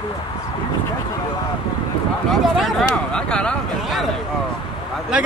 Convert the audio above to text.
I got out of it. Like.